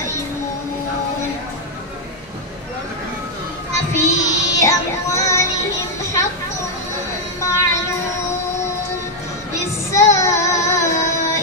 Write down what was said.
في أموالهم حق معلوم للسائل.